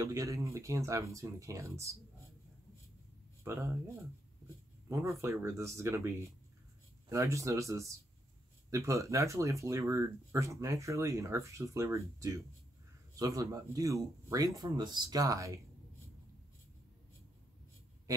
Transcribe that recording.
Able to get in the cans. I haven't seen the cans. But yeah. I wonder what flavor this is gonna be. And I just noticed this. They put naturally flavored, or naturally and artificially flavored dew. So hopefully Mountain Dew rains from the sky.